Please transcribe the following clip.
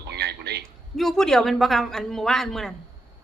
ของใหญ่พุ่นเด้ อยู่ผู้เดียวแม่นบ่คะ อันมื้อวานมื้อนั้น